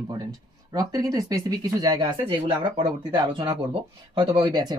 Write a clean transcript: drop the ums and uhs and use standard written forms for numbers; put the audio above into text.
Important. রক্তের কিন্তু specific কিছু জায়গা আছে যেগুলো আমরা পরবর্তীতে আলোচনা করব হয়তো বা ওই ব্যাচের।